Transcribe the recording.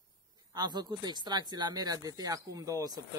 Am făcut extracții la merea de tei acum 2 săptămâni.